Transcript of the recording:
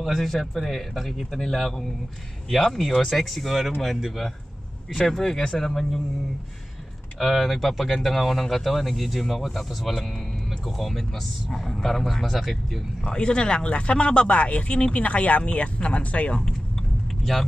Kasi syempre, nakikita nila akong yummy o sexy kung ano man, di ba? Syempre, kaysa naman yung nagpapaganda nga ako ng katawan, nag-gym ako, tapos walang nagko-comment, mas parang mas masakit yun. Oh, ito na lang last. Sa mga babae, sino yung pinaka-yummiest naman sa'yo? Yummy.